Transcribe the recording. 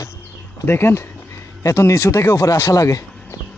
দেখেন এত নিচু থেকে উপরে আসা লাগে।